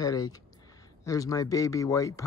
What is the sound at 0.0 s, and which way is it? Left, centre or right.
Speech, centre.